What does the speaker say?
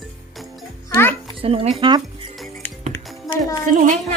สนุกไหมครับ สนุกไหมคะ